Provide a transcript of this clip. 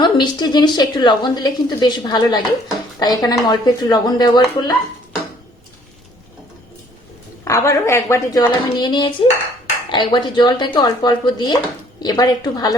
মিষ্টি জিনিসে একটু লবণ দিলে কিন্তু বেশ ভালো লাগে, তাই এখানে আমি অল্প একটু লবণ ব্যবহার করলাম। আবারও এক বাটি জল আমি নিয়ে নিয়েছি। এক বাটি জলটাকে অল্প অল্প দিয়ে এবার একটু ভালো।